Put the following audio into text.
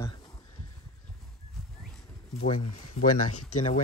Tiene buena.